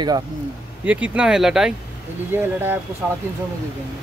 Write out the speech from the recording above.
ये कितना है लटाई? ये लीजिएगा लटाई आपको 350 में दे देंगे।